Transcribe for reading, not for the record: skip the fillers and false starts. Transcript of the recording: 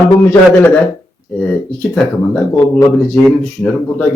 Bu mücadelede iki takımın da gol bulabileceğini düşünüyorum. Burada